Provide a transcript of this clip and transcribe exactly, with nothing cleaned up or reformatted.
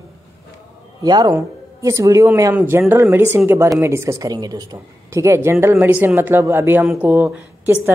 यारों, इस वीडियो में हम जनरल मेडिसिन के बारे में डिस्कस करेंगे दोस्तों, ठीक है। जनरल मेडिसिन मतलब अभी हमको किस तरह।